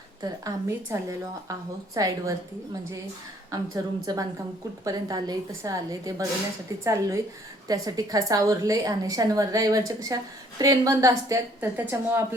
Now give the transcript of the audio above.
तर आम्ही चाललेलो आहोत साईडवरती, म्हणजे आमचं रूमचं बांधकाम कुठपर्यंत आलं आहे, कसं आलं आहे ते बघण्यासाठी चाललो आहे. त्यासाठी खास आवरलं आहे. आणि शनिवार रविवारच्या कशा ट्रेन बंद असतात, तर त्याच्यामुळं आपलं.